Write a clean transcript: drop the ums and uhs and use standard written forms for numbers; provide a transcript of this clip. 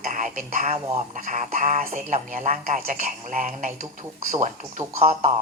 กายเป็นท่าวอร์มนะคะ ท่าเซตเหล่านี้ร่างกายจะแข็งแรงในทุกๆ ส่วนทุกๆ ข้อต่อ